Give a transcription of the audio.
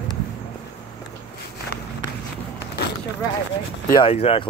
It's your ride, right? Yeah, exactly.